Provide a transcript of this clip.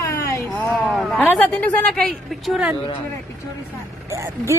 Oh, Ana sa tindog sana kay picturean. Picture, picture sa. Di.